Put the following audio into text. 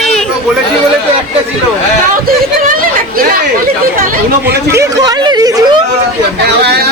বলেছি বলে তো একটা ছিল। তাও তুই দিতে পারলি না, কি লাভ করলি তুই তাহলে? কি করলি রিজু?